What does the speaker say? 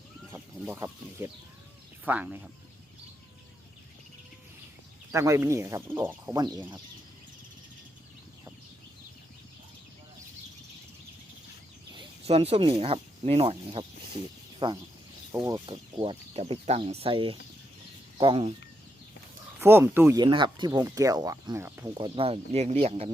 ครับเห็นบ่ครับนี่เห็ด ฟางนะครับ ตั้งไว้แบบนี้นะครับมันออกของมันเองครับ ส่วนส้มนี่นะครับน้อยๆนะครับสีฟางผมก็กวดจะไปตั้งใส่ กล่อง โฟมตู้เย็นนะครับ ที่ผมแกะออกนะครับผมก็มาเรียงๆกัน